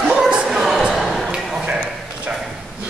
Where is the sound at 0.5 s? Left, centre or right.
Centre.